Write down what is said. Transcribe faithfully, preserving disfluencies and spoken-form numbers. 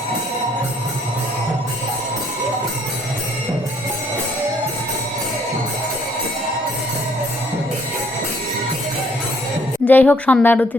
যাই হোক, সন্ধ্যা আরতি।